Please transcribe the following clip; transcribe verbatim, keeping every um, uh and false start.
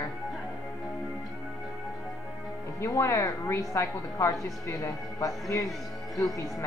If you want to recycle the cards, just do that. But here's Goofy's.